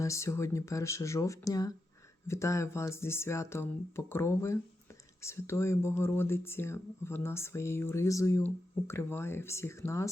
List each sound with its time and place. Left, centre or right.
0.0 s speech: centre